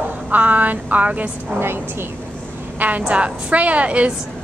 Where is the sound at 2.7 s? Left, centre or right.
Right.